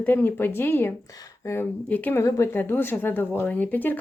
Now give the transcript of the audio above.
Позитивні події, якими ви будете дуже задоволені. П'ятірка.